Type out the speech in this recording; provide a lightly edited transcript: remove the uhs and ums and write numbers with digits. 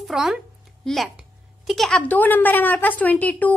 From left. ठीक है, अब दो नंबर है हमारे पास 22.